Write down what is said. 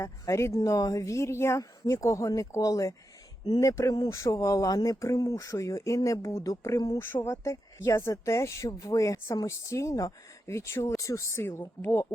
рідновір'я. Нікого ніколи не примушувала, не примушую і не буду примушувати. Я за те, щоб ви самостійно відчули цю силу, бо